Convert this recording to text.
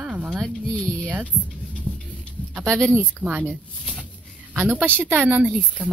Молодец. А повернись к маме. А ну посчитай на английском.